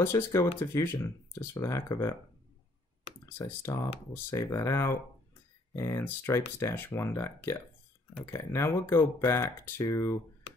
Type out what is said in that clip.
Let's just go with diffusion, just for the heck of it. So I stop, we'll save that out, and stripes-1.gif. Okay, now we'll go back to